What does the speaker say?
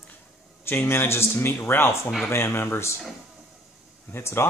Jane manages to meet Ralph, one of the band members, and hits it off.